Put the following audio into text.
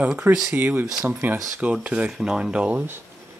Chris here with something I scored today for $9.